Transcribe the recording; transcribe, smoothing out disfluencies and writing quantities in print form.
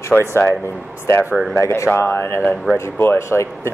Detroit side, I mean, Stafford, Megatron, and then Reggie Bush. Like, the